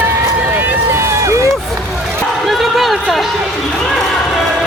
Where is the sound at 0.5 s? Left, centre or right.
Right.